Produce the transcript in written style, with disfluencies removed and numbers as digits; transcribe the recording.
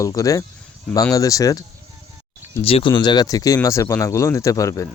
Call করে বাংলাদেশের যে কোনো জায়গা থেকেই মাছের পোনাগুলো নিতে পারবেন।